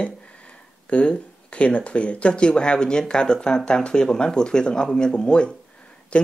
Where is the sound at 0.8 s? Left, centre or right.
Left.